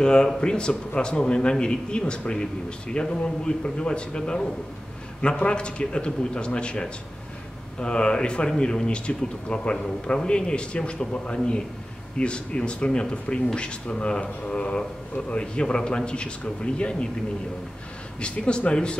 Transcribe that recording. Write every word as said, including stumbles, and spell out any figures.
Принцип, основанный на мире и на справедливости, я думаю, он будет пробивать себе дорогу. На практике это будет означать реформирование институтов глобального управления с тем, чтобы они из инструментов преимущественно евроатлантического влияния и доминирования действительно становились.